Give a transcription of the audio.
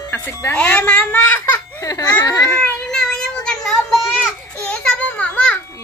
Asik banget. Mama. Mama, ini namanya bukan lomba. Iya sama Mama.